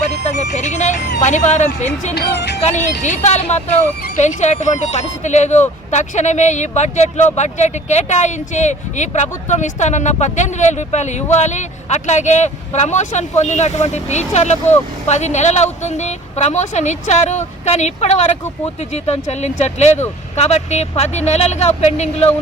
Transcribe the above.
విపరీతంగా పెరిగినాయి, పనిభారం పెంచిండ్రు, కానీ జీతాలు మాత్రం పెంచేటువంటి పరిస్థితి లేదు. తక్షణమే ఈ బడ్జెట్లో బడ్జెట్ కేటాయించి ఈ ప్రభుత్వం ఇస్తానన్న 18,000 రూపాయలు ఇవ్వాలి. అట్లాగే ప్రమోషన్ పొందినటువంటి టీచర్లకు 10 నెలలు అవుతుంది, ప్రమోషన్ ఇచ్చారు, కానీ ఇప్పటి వరకు పూర్తి జీతం చెల్లించట్లేదు. కాబట్టి 10 నెలలుగా పెండింగ్లో.